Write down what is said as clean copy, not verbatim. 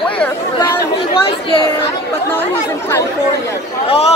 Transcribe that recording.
Where? Well, he was there, but now he's in California. Oh.